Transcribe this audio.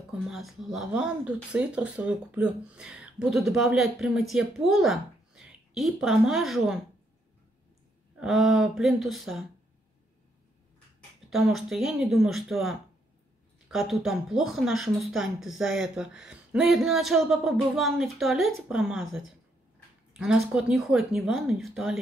Такое масло лаванду, цитрусовую куплю. Буду добавлять при мытье пола и промажу плинтуса. Потому что я не думаю, что коту там плохо нашему станет из-за этого. Но я для начала попробую в ванной, в туалете промазать. У нас кот не ходит ни в ванну, ни в туалет.